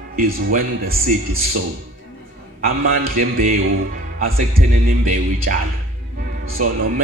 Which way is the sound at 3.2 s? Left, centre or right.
Right.